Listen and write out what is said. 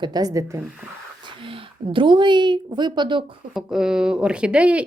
Дасть дитинку. Другий випадок орхідея.